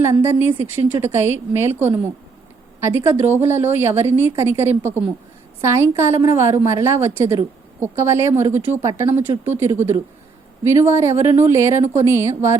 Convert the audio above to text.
అందరినీ శిక్షించుటకై మేల్కొనుము. అధిక ద్రోహులలో ఎవరినీ కనికరింపకుము. సాయంకాలమున వారు మరలా వచ్చెదరు. కుక్కవలే మొరుగుచూ పట్టణము చుట్టూ తిరుగుదురు. వినువారెవరునూ లేరనుకొని వారు.